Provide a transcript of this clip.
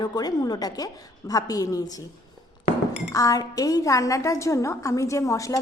করে মূলোটাকে ভাপিয়ে নিয়েছি। আর এই রান্নাটার জন্য আমি যে মশলা